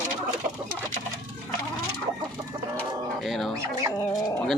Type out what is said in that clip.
Ayan o.